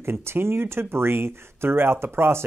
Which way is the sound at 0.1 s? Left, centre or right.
Right.